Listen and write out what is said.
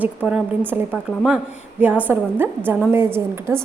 போகிறேன் அப்படின்னு சொல்லி பார்க்கலாமா? வியாசர் வந்து ஜனமேஜயன்கிட்ட.